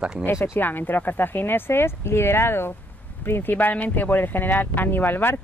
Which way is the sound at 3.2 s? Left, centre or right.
Left.